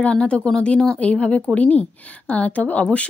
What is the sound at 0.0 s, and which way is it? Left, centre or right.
Speech, left.